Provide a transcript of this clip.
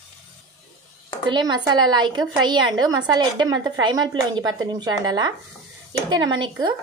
ತುಲೆ masala ಲಾಯ್ಕ್ fry and ಮಸಾಲೆ ಎಡ್ಡೆ ಮತ್ತು ಫ್ರೈ ಮಲ್ಪಲೆ ಒಂಜಿ 10 ನಿಮಿಷ ಅಂಡಲ. ಇತ್ತೆ ನಮ್ಮನೆಕ್.